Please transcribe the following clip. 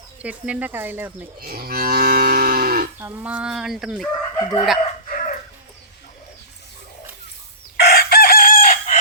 చెట్టు నిండా కాయలే ఉన్నాయి. అమ్మ అంటుంది దూడ.